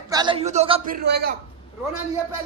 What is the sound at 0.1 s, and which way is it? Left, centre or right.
A man's voice, centre.